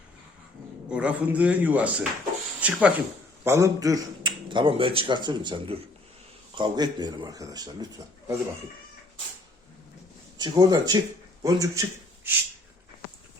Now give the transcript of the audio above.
Ora fındığın yuvası. Çık bakayım. Balım dur. Tamam, ben çıkartırım, sen dur. Kavga etmeyelim arkadaşlar lütfen. Hadi bakayım. Çık oradan çık. Boncuk çık. Şşt.